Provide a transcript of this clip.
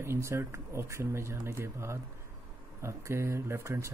Insert option में जाने के बाद आपके लेफ्ट हैंड।